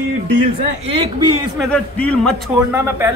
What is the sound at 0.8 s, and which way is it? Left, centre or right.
Speech, right.